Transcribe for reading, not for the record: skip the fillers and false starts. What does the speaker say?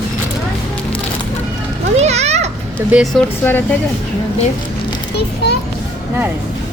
Mummy, આ. તો બે શોર્ટ્સ વાળા થઈ ગયા ને બે. ના રે.